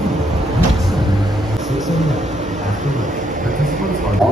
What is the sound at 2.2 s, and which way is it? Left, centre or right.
Speech, right.